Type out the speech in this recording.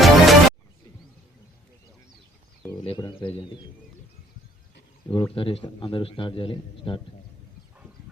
లేపడానికి ట్రై చేయండి. ఇప్పుడు ఒకసారి అందరూ స్టార్ట్ చేయాలి. స్టార్ట్.